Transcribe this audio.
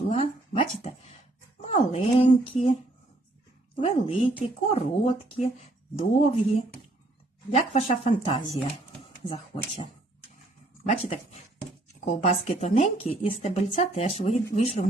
Бачите, маленькі, великі, короткі, довгі. Як ваша фантазія захоче. Бачите, ковбаски тоненькі і стебельця теж вийшли.